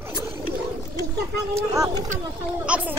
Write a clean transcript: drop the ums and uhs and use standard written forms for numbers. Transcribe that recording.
X.